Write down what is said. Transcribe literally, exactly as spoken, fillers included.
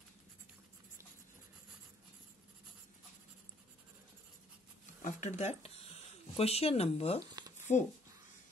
After that, question number four.